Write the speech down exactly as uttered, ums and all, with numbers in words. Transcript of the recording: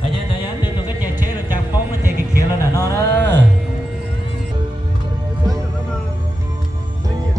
Ở trên thời gian tôi cái chế chế là chặt bóng nó chế cái kia là nó đó.